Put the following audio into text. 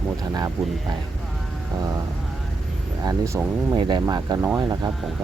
โมทนาบุญไป อานิสงส์ไม่ได้มากก็น้อยแล้วครับผมก็